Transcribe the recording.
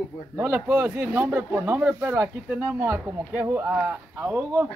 No les puedo decir nombre por nombre, pero aquí tenemos a como que a Hugo.